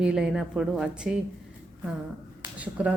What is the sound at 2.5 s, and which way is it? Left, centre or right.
Speech, centre.